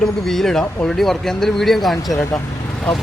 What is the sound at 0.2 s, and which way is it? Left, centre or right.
Speech, centre.